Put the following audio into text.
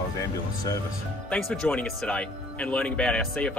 Ambulance Service. Thanks for joining us today and learning about our CFA.